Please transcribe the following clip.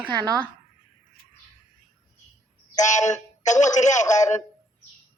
ค่ะเนาะ การงวดที่แล้วกัน